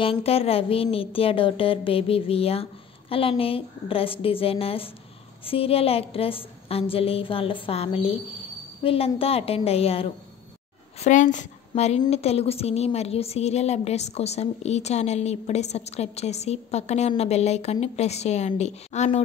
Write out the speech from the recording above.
Anchor Ravi, Nithya daughter baby Viya, అలానే dress designers, serial actress Anjali వాళ్ళ family వీళ్ళంతా attend అయ్యారు. Friends, మరిన్ని తెలుగు సినీ మరియు సీరియల్ అప్డేట్స్ కోసం ఈ ఛానల్ని ఇప్పుడే సబ్స్క్రైబ్ చేసి పక్కనే ఉన్న బెల్ ఐకాన్ని ప్రెస్ చేయండి. ఆ.